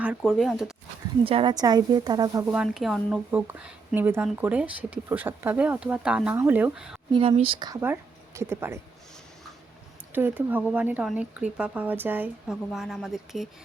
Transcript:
আহার করবে। অন্তত যারা চাইবে তারা ভগবানকে অন্নভোগ নিবেদন করে সেটি প্রসাদ পাবে, অথবা তা না হলেও নিরামিষ খাবার খেতে পারে। তো এতে ভগবানের অনেক কৃপা পাওয়া যায়। ভগবান আমাদেরকে।